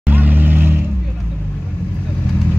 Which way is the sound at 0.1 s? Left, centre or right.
Right.